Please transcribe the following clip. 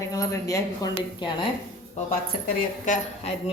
കാര്യങ്ങൾ റെഡിയാക്കിക്കൊണ്ടിരിക്കുകയാണ്. അപ്പോൾ പച്ചക്കറിയൊക്കെ അരിഞ്ഞു.